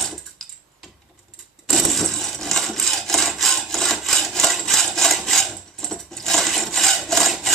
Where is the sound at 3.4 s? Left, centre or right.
Centre.